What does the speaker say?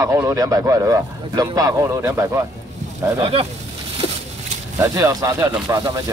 块落200块落啊，200块落200块，来来，来这条三条200，上面。